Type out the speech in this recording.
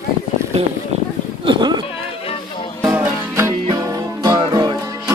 Порой.